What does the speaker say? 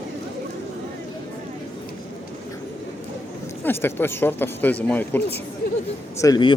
Бачите, хтось в шортах, хтось зимою куртці. Це Львів.